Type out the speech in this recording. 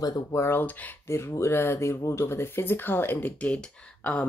The world. They ruled over the physical and the dead.